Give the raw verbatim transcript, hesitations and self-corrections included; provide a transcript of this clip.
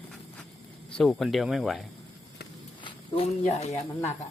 สู้คนเดียวไม่ไหว ตัวมันใหญ่อะมันหนักอะ